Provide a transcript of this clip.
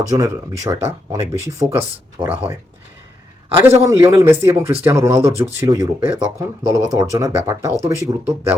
অর্জনের বিষয়টা অনেক বেশি ফোকাস করা হয়। আগে যখন লিওনেল মেসি এবং ক্রিস্টিয়ানো রোনালদোর যুগ ছিল ইউরোপে, তখন দলগত অর্জনের ব্যাপারটা অত বেশি গুরুত্ব দেওয়া